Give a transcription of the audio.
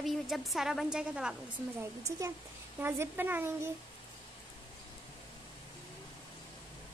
अभी जब सारा बन जाएगा तब आपको समझ आएगी, ठीक है। यहाँ जिप बना लेंगे।